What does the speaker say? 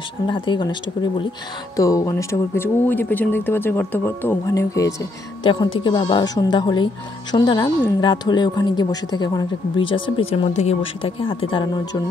আমরা হাতিকে গণেশ ঠাকুরই বলি। তো গণেশ ঠাকুর খেয়েছে, ওই যে পেছনে দেখতে পাচ্ছি গর্ত গর্ত, ওখানেও খেয়েছে। তো এখন থেকে বাবা সন্ধ্যা হলেই, সন্ধ্যা না রাত হলে ওখানে গিয়ে বসে থাকে। ওখানে একটা ব্রিজ আছে, ব্রিজের মধ্যে গিয়ে বসে থাকে হাতি তাড়ানোর জন্য।